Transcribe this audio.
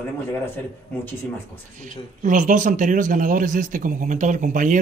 Podemos llegar a hacer muchísimas cosas. Los dos anteriores ganadores, como comentaba el compañero,